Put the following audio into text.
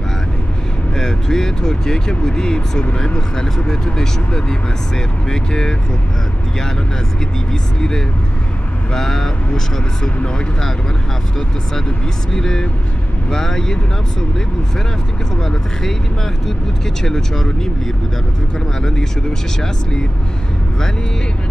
بله، توی ترکیه که بودیم صبحونه‌های مختلف رو بهتون نشون دادیم، از سرپمه که خب دیگه الان نزدیک 200 لیره و بشقاب صبحونه ها که تقریبا 70 تا 120 لیره و یه دونه هم صبحونه بوفه رفتیم که خب البته خیلی محدود بود که 44.5 لیر بود. البته فکر کنم الان دیگه شده باشه 60 لیر، ولی.